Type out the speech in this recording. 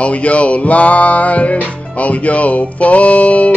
On your life, on your phone.